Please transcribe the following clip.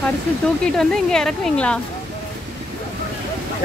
பரிசு தூக்கிட்டு வந்து இங்கே இறக்குவீங்களா?